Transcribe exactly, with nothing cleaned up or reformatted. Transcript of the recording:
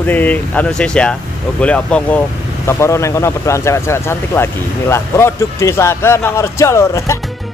Di anu sis ya, oh, golek apa engko? Saparo nang kono pethukan cewek-cewek cantik lagi. Inilah produk desa Kenongorejo, lur.